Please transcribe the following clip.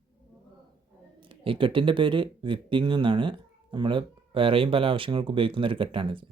ഈ കെട്ടിന്റെ പേര് വിപ്പിംഗ് എന്നാണ്. നമ്മൾ വേറെയും പല ആവശ്യങ്ങൾക്ക് ഉപയോഗിക്കുന്ന ഒരു കെട്ടാണിത്.